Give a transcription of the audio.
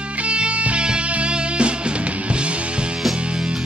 (no speech)